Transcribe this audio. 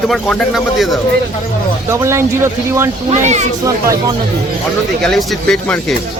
তোমার contact number দিয়ে দাও। 9903129615, অন্যদি। অন্যদি, Galiff street pet market.